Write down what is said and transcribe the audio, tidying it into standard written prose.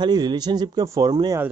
खाली रिलेशनशिप के फॉर्मूले याद।